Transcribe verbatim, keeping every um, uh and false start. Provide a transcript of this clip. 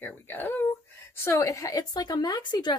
Here we go. So it it's like a maxi dress.